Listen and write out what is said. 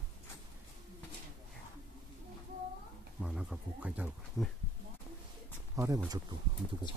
まあなんかこう書いてあるからね。あれもちょっと見とこうか。